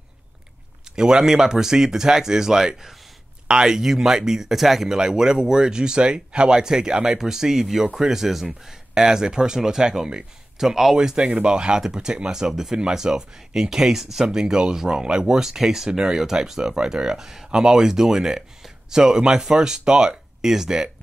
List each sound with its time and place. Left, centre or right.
0.9 s speech: centre
11.0 s speech: right